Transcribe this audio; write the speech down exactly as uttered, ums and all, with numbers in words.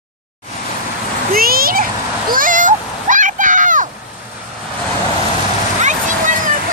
Green, blue, purple! I see one more.